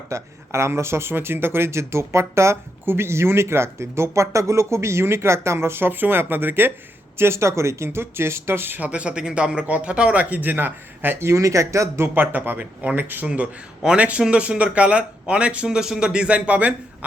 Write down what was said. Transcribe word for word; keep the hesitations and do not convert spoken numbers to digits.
আর আমরা সবসময় চিন্তা করি যে দোপাট্টা খুবই ইউনিক রাখতে, দোপাট্টাগুলো খুবই ইউনিক রাখতে আমরা সবসময় আপনাদেরকে চেষ্টা করি, কিন্তু চেষ্টার সাথে সাথে কিন্তু আমরা কথাটাও রাখি যে না, হ্যাঁ, ইউনিক একটা দোপাট্টা পাবেন। অনেক সুন্দর, অনেক সুন্দর সুন্দর কালার, অনেক সুন্দর সুন্দর ডিজাইন পাবেন।